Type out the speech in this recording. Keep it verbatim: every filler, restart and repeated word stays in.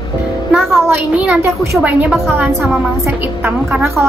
Nah, kalau ini nanti aku cobainnya bakalan sama mangset hitam, karena kalau